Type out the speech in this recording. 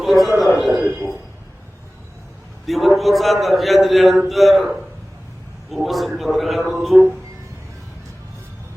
देवत्वाचा दर्जा देतो. देवत्वाचा दर्जा दिल्यानंतर, उपस्थित पत्रकार बंधू.